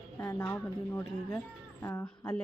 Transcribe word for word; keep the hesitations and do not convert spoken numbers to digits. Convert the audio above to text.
ನಾವು ಬಂದೀವಿ ನೋಡ್ರಿ ಈಗ. ಅಲ್ಲಿ.